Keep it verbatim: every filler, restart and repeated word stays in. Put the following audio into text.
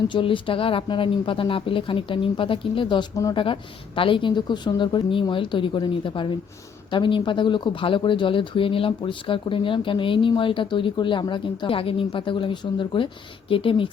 চল্লিশ টাকা। আর আপনারা নিম পাতা না পেলে খানিকটা নিম পাতা কিনলে দশ পনেরো টাকার, তাহলেই কিন্তু খুব সুন্দর করে নিম অয়েল তৈরি করে নিতে পারবেন। তো আমি নিম পাতাগুলো খুব ভালো করে জলে ধুয়ে নিলাম, পরিষ্কার করে নিলাম। কেন এই নিম অয়েলটা তৈরি করলে আমরা কিন্তু আগে নিম পাতাগুলো আমি সুন্দর করে কেটে মিক্স।